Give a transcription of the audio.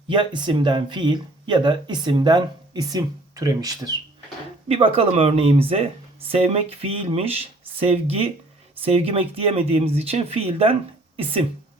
Ya isimden fiil ya da isimden isim türemiştir. Bir bakalım örneğimize. Sevmek fiilmiş. Sevgi, sevgimek diyemediğimiz için fiilden isim.